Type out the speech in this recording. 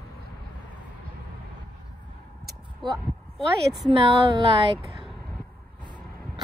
Why it smell like?